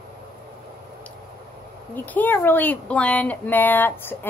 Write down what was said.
You can't really blend mattes